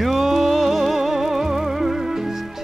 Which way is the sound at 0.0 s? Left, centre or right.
Centre.